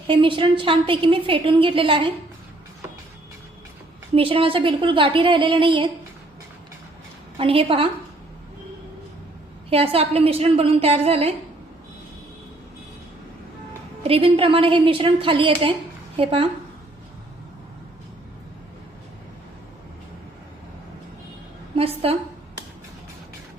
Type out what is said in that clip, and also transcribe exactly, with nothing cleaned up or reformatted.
हे मिश्रण छानपैकी मी फेटून घेतलेलं आहे. मिश्रणाच्या बिलकुल गाठी राहिलेल्या नाही आहेत. आणि हे पहा, हे असं आपलं मिश्रण बनवून तयार झालं आहे. रिबीनप्रमाणे हे मिश्रण खाली येत आहे. हे पहा, मस्त.